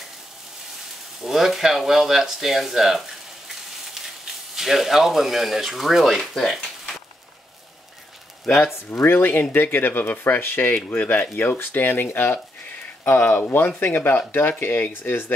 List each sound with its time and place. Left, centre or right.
1.2 s speech: centre
8.9 s speech: left